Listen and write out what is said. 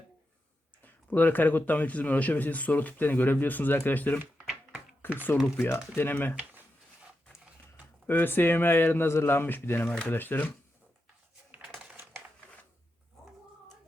Buralara karekoddan ve çizimine ulaşabilirsiniz. Soru tiplerini görebiliyorsunuz arkadaşlarım. 40 soruluk bir deneme. ÖSYM ayarında hazırlanmış bir deneme arkadaşlarım.